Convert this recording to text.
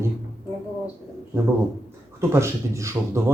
Ні. Не було вас біля машини. Не було. Хто перший підійшов до вас?